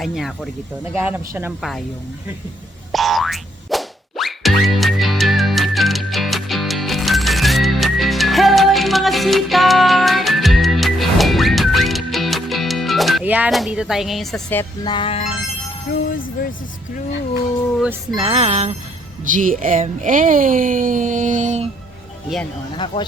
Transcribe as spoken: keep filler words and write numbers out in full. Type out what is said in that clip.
Niya ako rito. Naghahanap siya ng payong. Hello yung mga sitar! Ayan, nandito tayo ngayon sa set ng Cruz versus Cruz ng G M A. Ayan, oh, nakakuha.